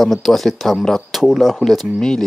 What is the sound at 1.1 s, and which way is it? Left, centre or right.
Speech, centre.